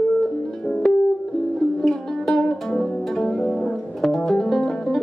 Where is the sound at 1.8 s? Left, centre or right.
Centre.